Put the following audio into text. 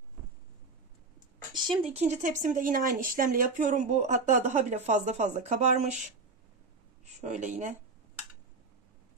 Şimdi ikinci tepsimi de yine aynı işlemle yapıyorum. Bu hatta daha bile fazla fazla kabarmış. Şöyle yine.